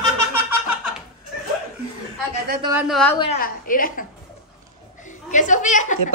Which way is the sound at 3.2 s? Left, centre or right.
Left.